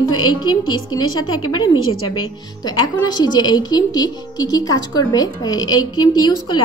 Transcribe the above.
কিন্তু এই ক্রিমটি স্কিনের সাথে একেবারে মিশে যাবে। তো এখন আসি যে এই ক্রিমটি কি কি কাজ করবে, এই ক্রিমটি ইউজ করলে।